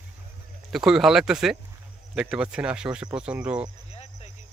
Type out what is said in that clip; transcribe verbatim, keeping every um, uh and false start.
তো খুবই ভালো লাগতেছে, দেখতে পাচ্ছেন আশেপাশে প্রচণ্ড।